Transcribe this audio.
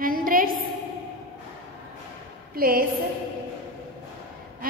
Hundreds place.